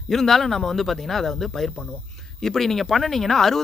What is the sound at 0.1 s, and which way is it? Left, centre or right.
Speech, centre.